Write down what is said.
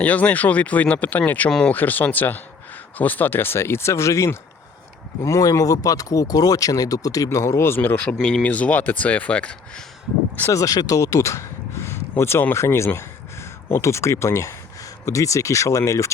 Я знайшов відповідь на питання, чому у херсонця хвоста трясе. І це вже він в моєму випадку укорочений до потрібного розміру, щоб мінімізувати цей ефект. Все зашито отут, у цьому механізмі. Отут вкріплені. Подивіться, який шалений люфт.